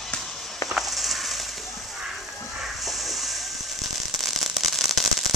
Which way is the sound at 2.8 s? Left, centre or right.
Centre.